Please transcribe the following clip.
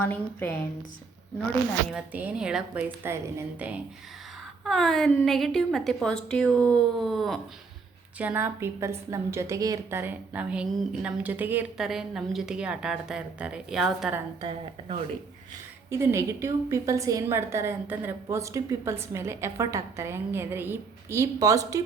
Morning friends, ನೋಡಿ ನಾನು ಇವತ್ತು ಏನು ಹೇಳೋಕ್ಕೆ ಬಯಸ್ತಾ ಇದ್ದೀನಿ ಅಂತೆ, ನೆಗೆಟಿವ್ ಮತ್ತು ಪಾಸಿಟಿವ್ ಜನ ಪೀಪಲ್ಸ್ ನಮ್ಮ ಜೊತೆಗೆ ಇರ್ತಾರೆ. ನಾವು ಹೆಂಗೆ ನಮ್ಮ ಜೊತೆಗೆ ಇರ್ತಾರೆ, ನಮ್ಮ ಜೊತೆಗೆ ಆಟ ಆಡ್ತಾ ಇರ್ತಾರೆ. ಯಾವ ಥರ ಅಂತ ನೋಡಿ. ಇದು ನೆಗೆಟಿವ್ ಪೀಪಲ್ಸ್ ಏನು ಮಾಡ್ತಾರೆ ಅಂತಂದರೆ ಪಾಸಿಟಿವ್ ಪೀಪಲ್ಸ್ ಮೇಲೆ ಎಫರ್ಟ್ ಹಾಕ್ತಾರೆ. ಹೆಂಗೆ ಅಂದರೆ ಈ ಪಾಸಿಟಿವ್.